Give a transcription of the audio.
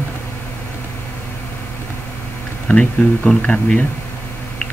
អានេះគឺកូនកាត់វា។